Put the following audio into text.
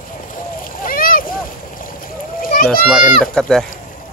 Udah semakin dekat ya.